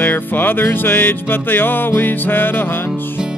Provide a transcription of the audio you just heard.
Their father's age, but they always had a hunch.